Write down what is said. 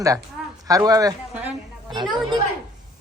સારું આવે. એ નવું નીકળ્યું.